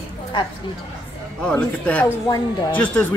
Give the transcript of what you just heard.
Absolutely. Oh, look at that. A wonder. Just as we